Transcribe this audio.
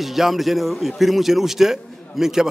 Jamde sene prix mum sene uste, min keɓa.